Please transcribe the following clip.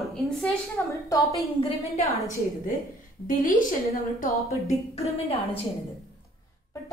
Insertion നമ്മൾ top increment ആണ് ചെയ്തത്, ഡിലീഷനിൽ നമ്മൾ ടോപ്പ് ഡിക്രിമെന്റ് ആണ് ചെയ്യുന്നത്.